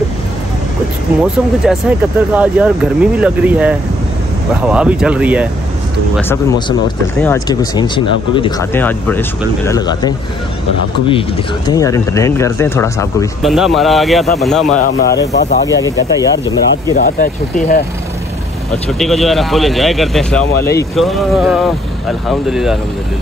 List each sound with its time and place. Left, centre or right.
1.2 s speech: centre
6.1 s speech: centre
14.8 s speech: left
15.8 s speech: centre
16.9 s speech: left
18.9 s speech: centre